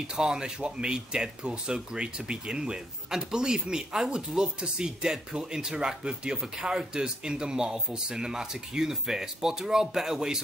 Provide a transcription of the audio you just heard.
Tarnish what made Deadpool so great to begin with. And believe me, I would love to see Deadpool interact with the other characters in the Marvel Cinematic Universe, but there are better ways.